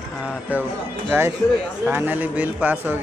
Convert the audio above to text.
हाँ तो guys finally bill pass हो।